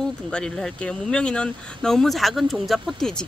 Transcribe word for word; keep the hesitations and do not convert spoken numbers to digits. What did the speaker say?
분갈이를 할게요. 무명이는 너무 작은 종자 포트에